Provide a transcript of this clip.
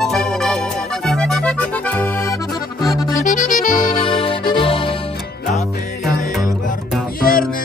La feria del cuarto viernes.